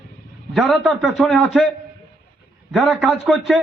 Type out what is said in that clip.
যারা তার পেছনে আছে, যারা কাজ করছে।